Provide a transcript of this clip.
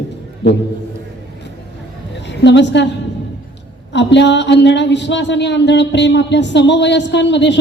बोल. नमस्कार. आपल्या आंधळा विश्वास आणि आंधळ प्रेम आपल्या समवयस्कांमध्ये.